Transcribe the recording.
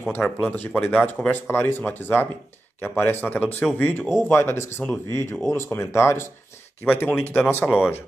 Encontrar plantas de qualidade, converse com a Larissa no WhatsApp, que aparece na tela do seu vídeo, ou vai na descrição do vídeo ou nos comentários, que vai ter um link da nossa loja.